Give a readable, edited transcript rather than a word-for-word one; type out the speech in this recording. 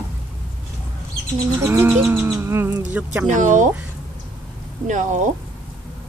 Another cookie? Look, yum, yum, yum. No. No.